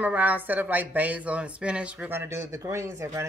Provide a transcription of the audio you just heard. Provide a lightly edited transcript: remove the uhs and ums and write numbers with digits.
Around, instead of like basil and spinach, we're going to do the greens are going to